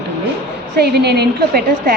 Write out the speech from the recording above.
ఉంటుంది. సో ఇవి నేను ఇంట్లో పెటల్స్ తయారు.